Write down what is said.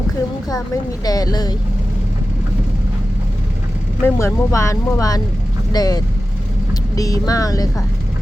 ครึ้มค่ะ ไม่มีแดดเลย ไม่เหมือนเมื่อวาน เมื่อวานแดดดีมากเลยค่ะ